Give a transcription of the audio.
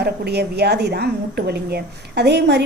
வரக்கூடிய வியாதி தான் மூட்டு வலிங்க. அதே மாதிரி.